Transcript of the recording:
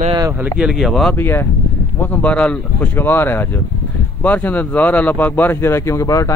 ہلکی ہلکی ہوا بھی ہے، موسم بہرحال خوشگوار ہے اج۔ بارشاں دا انتظار، اللہ پاک بارش دے، کیونکہ بڑا ٹائم۔